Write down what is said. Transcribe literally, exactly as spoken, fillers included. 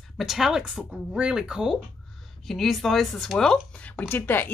Metallics look really cool. You can use those as well. We did that.